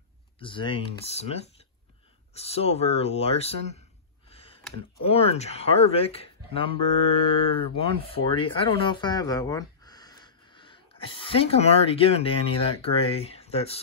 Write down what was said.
Zane Smith, Silver Larson, an orange Harvick, number 140. I don't know if I have that one. I think I'm already giving Danny that gray, that